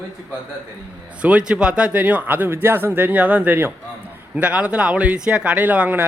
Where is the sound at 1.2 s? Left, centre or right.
Centre.